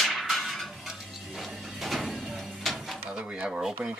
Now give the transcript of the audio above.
Now that we have our opening